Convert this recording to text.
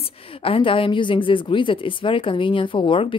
And I am using this grid that is very convenient for work.